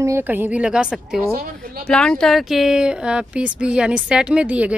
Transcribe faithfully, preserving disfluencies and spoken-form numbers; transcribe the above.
में कहीं भी लगा सकते हो। प्लांटर के पीस भी यानी सेट में दिए गए।